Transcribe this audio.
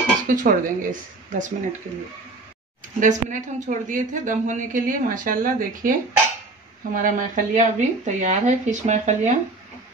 इसको छोड़ देंगे इस 10 मिनट के लिए। 10 मिनट हम छोड़ दिए थे दम होने के लिए। माशाल्लाह देखिए हमारा मैखलिया अभी तैयार है, फ़िश मैखलिया।